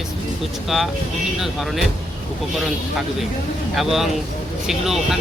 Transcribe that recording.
ফুচকা, বিভিন্ন ধরনের উপকরণ থাকবে এবং সেগুলো ওখান।